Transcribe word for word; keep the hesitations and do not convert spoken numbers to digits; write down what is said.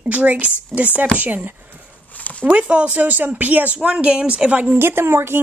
Drake's Deception. With also some P S one games, if I can get them working.